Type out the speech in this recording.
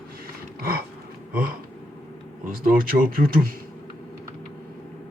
Ah, az daha çarpıyordum.